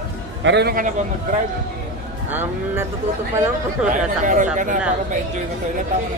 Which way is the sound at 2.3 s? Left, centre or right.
Centre.